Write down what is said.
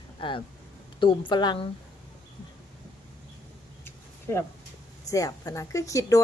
ตูมฝรั่ง แซ่บ แซ่บพะนะ คือคิดโดน